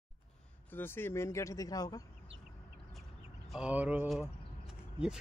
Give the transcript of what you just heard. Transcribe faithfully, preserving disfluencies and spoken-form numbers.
तो दोस्तों ये मेन गेट दिख रहा होगा और ये।